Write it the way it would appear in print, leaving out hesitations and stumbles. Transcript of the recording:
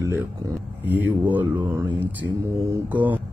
Lẹ́kùn ìwọ lórin tí mò ń kọ.